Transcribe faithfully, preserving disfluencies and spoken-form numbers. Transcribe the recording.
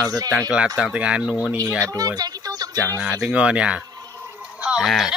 Tentang Kelantan Terengganu ni, aduh. Jangan dengar ni ha. Ha.